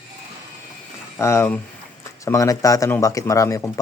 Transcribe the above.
Sa mga nagtatanong bakit marami akong